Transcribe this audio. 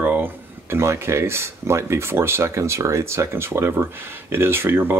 In my case, it might be 4 seconds or 8 seconds, whatever it is for your bow.